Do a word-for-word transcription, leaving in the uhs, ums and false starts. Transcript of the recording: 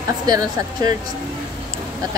After sa church.